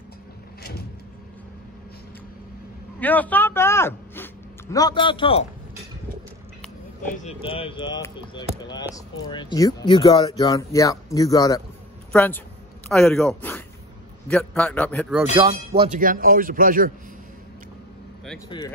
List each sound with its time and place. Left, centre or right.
3.0 s speech: centre
7.2 s a man's voice: centre
15.8 s a man's voice: right